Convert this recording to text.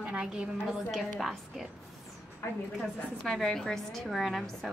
And I gave them little gift baskets because this is my very first tour and I'm so